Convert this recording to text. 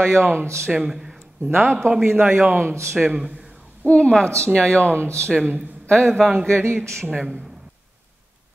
Napominającym, umacniającym, ewangelicznym.